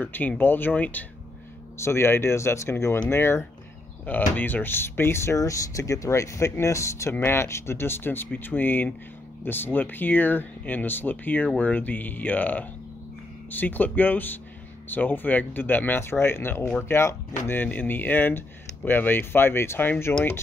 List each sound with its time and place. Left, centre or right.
0.0 s speech: left
1.8 s speech: left
4.0 s speech: left